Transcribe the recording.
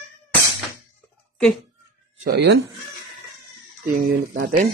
Okay. So, ayun. Ito yung unit natin.